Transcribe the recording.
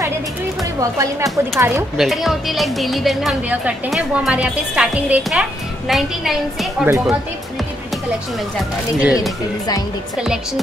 साड़ियाँ देख रही हूँ, थोड़ी वर्क वाली मैं आपको दिखा रही हूँ। साड़ियाँ होती है like daily wear में हम वेयर करते हैं, वो हमारे यहाँ पे स्टार्टिंग रेट है 99 से और बहुत ही pretty pretty collection मिल जाता है। लेकिन ये देखिए डिजाइन देख, कलेक्शन।